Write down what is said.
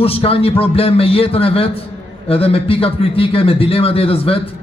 Kush ka një problem me jetën e vet, edhe me pikat kritike, me dilemat e jetës vet.